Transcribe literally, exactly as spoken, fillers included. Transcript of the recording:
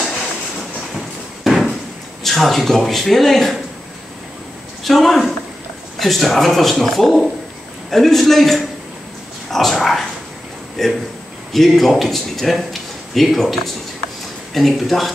Het schaaltje dropjes weer leeg. Zomaar. Gisteravond was het nog vol. En nu is het leeg. Dat is raar. Hier klopt iets niet, hè? Hier klopt iets niet. En ik bedacht.